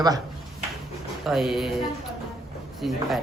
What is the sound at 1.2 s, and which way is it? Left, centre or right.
Speech, centre.